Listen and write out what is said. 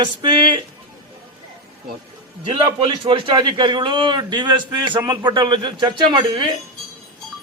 SP, ಜಿಲ್ಲಾ police ವರಿಷ್ಠಾಧಿಕಾರಿಗಳು, DYSP, ಸಂಬಂಧಪಟ್ಟ ಜೊತೆ ಚರ್ಚೆ ಮಾಡಿದ್ವಿ.